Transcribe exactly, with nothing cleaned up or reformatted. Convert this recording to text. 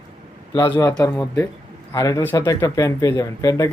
Palazzo হাতার মধ্যে। আর এটার সাথে একটা প্যান্ট পেয়ে যাবেন। প্যান্টটা।